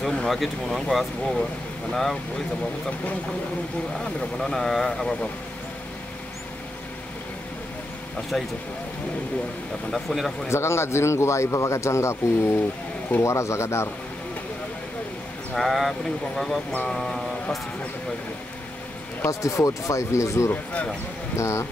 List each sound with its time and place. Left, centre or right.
0.0 s vehicle: centre
0.7 s speech: centre
4.4 s speech: centre
9.8 s speech: centre
10.5 s speech: left
15.5 s speech: centre
19.4 s speech: left